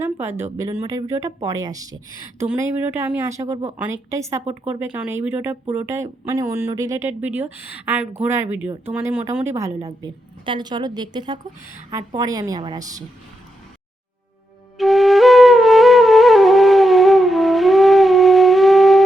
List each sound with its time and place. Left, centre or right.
0.0 s a sound: centre
0.7 s speech: centre
4.4 s speech: right
4.9 s speech: centre
14.8 s flute: centre